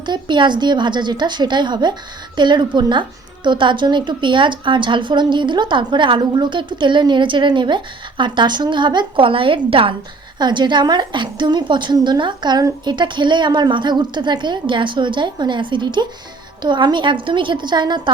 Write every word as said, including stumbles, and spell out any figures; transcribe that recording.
পেঁয়াজ দিয়ে ভাজা যেটা সেটাই হবে, তেলের উপর না। তো তার জন্য একটু পেঁয়াজ আর ঝাল ফোড়ন দিয়ে দিল। তারপরে আলুগুলোকে একটু তেলে নেড়ে চেড়ে নেবে, আর তার সঙ্গে হবে কলাইয়ের ডাল, যেটা আমার একদমই পছন্দ না, কারণ এটা খেলেই আমার মাথা ঘুরতে থাকে, গ্যাস হয়ে যায়, মানে অ্যাসিডিটি। তো আমি একদমই খেতে চাই না।